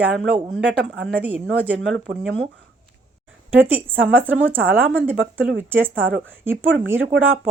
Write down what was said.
ధ్యానంలో ఉండటం అన్నది ఎన్నో జన్మలు పుణ్యము. ప్రతి సంవత్సరము చాలామంది భక్తులు విచ్చేస్తారు. ఇప్పుడు మీరు కూడా.